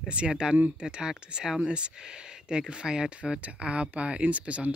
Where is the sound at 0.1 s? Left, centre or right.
Right.